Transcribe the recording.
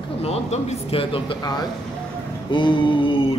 Come on, don't be scared of the eye. Ooh.